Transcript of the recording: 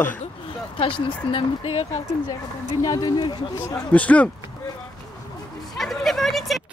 Taşın üstünden bir deve kalkıncaya kadar dünya dönüyor gibi. Müslüm. Hadi bir de böyle çek.